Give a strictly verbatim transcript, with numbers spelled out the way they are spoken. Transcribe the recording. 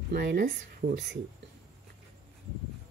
minus four c.